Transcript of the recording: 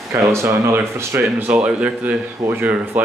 Kyle, it's another frustrating result out there today. What was your reflection?